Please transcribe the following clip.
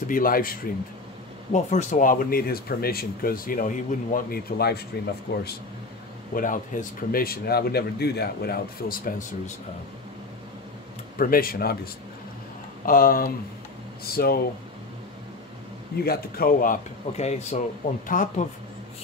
To be live streamed. Well, first of all, I would need his permission because, you know, he wouldn't want me to live stream, of course, without his permission. And I would never do that without Phil Spencer's permission, obviously. So you got the co-op, okay? So on top of